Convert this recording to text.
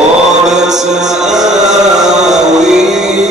قال سآوي.